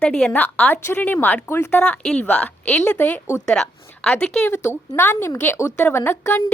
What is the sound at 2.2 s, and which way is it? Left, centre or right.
A woman's voice, left.